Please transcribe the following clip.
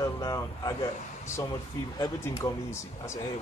Settle down. I got so much female, everything come easy. I say, hey.